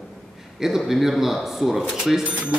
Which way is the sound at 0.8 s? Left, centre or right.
Centre.